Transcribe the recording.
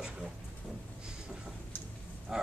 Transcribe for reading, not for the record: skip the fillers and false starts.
Bill. All